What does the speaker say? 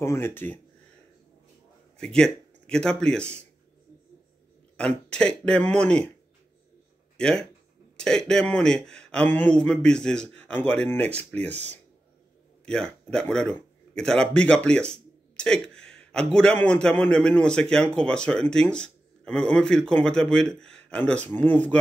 Community. Fi get a place and tek dem money. Yeah? Tek dem money and move mi business and go a di next place. Yeah, dat mi woulda do. Get a bigger place. Tek a good amount of money weh mi know seh can cover certain things and mi feel comfortable with, and just move go.